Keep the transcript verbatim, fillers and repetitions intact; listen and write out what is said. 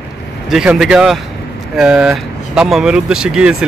যেখান থেকে দাম্মামের উদ্দেশ্যে গিয়েছিলাম।